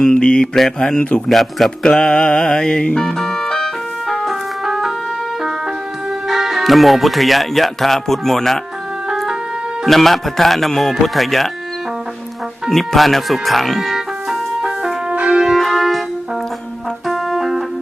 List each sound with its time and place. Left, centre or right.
0.1 s mantra: centre
1.3 s speech: centre
1.8 s music: centre
4.1 s music: centre
6.2 s speech: centre
9.8 s speech: centre
12.7 s music: centre
15.3 s church bell: centre
15.5 s music: centre
17.1 s music: centre